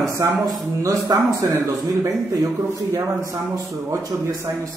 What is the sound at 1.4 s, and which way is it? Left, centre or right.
Speech, right.